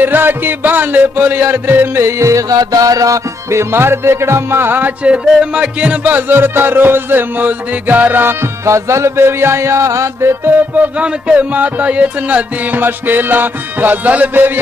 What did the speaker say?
راکی باندې پل یار درې مې یې غدارا بیمار دکړه ما چې دې مکین بزر تا روز مزدګارا غزل بیویا دے تو په غم کې ماتا یچ ندی مشکلا غزل۔